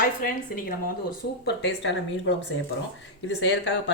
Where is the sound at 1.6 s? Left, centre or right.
Left.